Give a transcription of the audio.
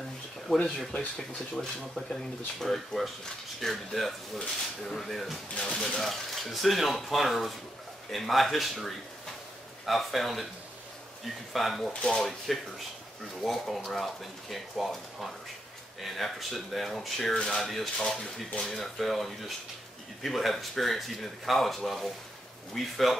What does your place kicking situation look like heading into the spring? Great question. Scared to death is what it is. You know, but the decision on the punter was, in my history, I found it you can find more quality kickers through the walk-on route than you can quality punters. And after sitting down, sharing ideas, talking to people in the NFL, and people that have experience even at the college level, we felt